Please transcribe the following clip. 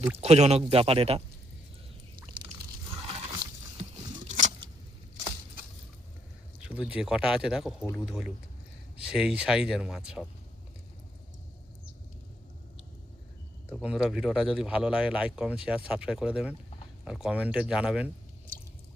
দুঃখজনক ব্যাপার এটা। শুধু যে কটা আছে দেখো হলুদ হলুদ, সেই সাইজের মাছ সব। তো বন্ধুরা, ভিডিওটা যদি ভালো লাগে like, comment, share, subscribe করে দেবেন, আর কমেন্টে জানাবেন।